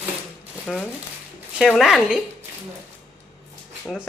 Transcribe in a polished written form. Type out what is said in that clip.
शेव नाही आणली?